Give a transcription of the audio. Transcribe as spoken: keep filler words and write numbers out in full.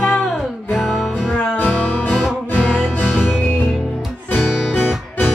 Love gone wrong, and she's.